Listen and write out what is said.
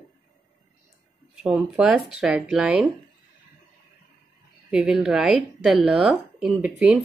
From first red line we will write the L in between.